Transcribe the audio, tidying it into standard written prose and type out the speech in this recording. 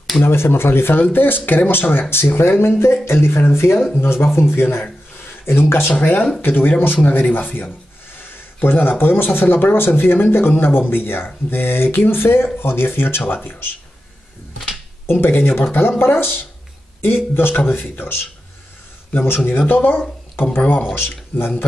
Una vez hemos realizado el test, queremos saber si realmente el diferencial nos va a funcionar. En un caso real, que tuviéramos una derivación. Pues nada, podemos hacer la prueba sencillamente con una bombilla de 15 o 18 vatios. Un pequeño portalámparas y dos cablecitos. Lo hemos unido todo, comprobamos la entrada.